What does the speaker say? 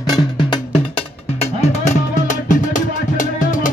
और भाई बाबा लाठी से भी बात चल रही है।